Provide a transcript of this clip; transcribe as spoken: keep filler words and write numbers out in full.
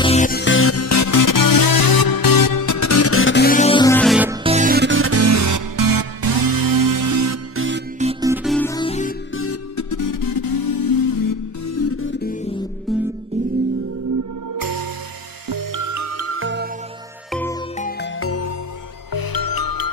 (no speech)